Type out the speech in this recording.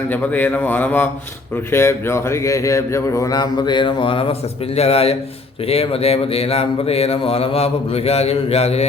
పతే నమో నమో వృక్షేభ్యో హరికేశేభ్య పశూనాం పతే నమో నమః సస్పింజరాయ సుషేమదేపతీనాం పతే నమో నమో బభ్లుషాయ విభ్యాజనే.